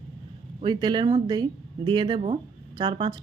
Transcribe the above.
ওই তেলের মধ্যেই দিয়ে দেব 4-5।